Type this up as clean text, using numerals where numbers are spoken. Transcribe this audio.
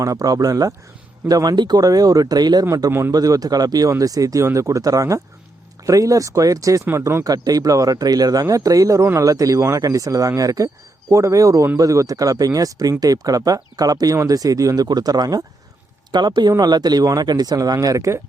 Problem இல்லை. இந்த வண்டி கூடவே ஒரு ட்ரெய்லர் மற்றும் 9 கொத்து கலப்பையும் வந்து சேர்த்து வந்து கொடுத்துட்றாங்க. Trailer square chase மற்றும் கட் டைப்பில் வர ட்ரெய்லர் தாங்க. ட்ரெய்லரும் நல்ல தெளிவான கண்டிஷனில் தாங்க இருக்குது. கூடவே ஒரு 9 கொத்து கலப்பைங்க, ஸ்ப்ரிங் டைப் கலப்பையும் வந்து சேர்த்து வந்து கொடுத்துட்றாங்க. கலப்பையும் நல்லா தெளிவான கண்டிஷனில் தாங்க இருக்குது.